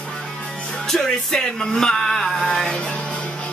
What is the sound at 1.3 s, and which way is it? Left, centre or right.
Music, centre.